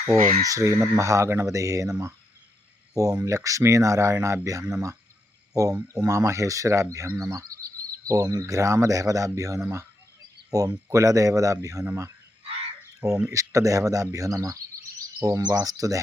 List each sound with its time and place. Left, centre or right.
0.1 s speech: right
0.7 s speech: right
1.5 s speech: right
13.3 s speech: right